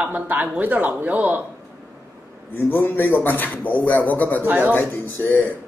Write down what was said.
問大會都留咗喎。原本呢個問題冇嘅，我今日都有睇電視。